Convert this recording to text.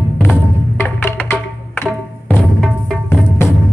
(no speech)